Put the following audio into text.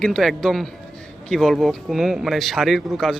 কিন্তু একদম কি বলবো, কোনো মানে শাড়ির কোনো কাজ।